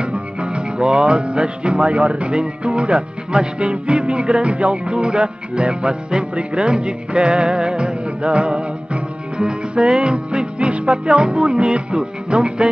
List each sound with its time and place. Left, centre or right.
0.0 s music: right
2.3 s music: right